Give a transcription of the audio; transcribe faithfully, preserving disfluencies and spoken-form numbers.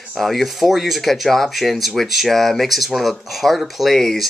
Uh, you have four user catch options, which uh, makes this one of the harder plays.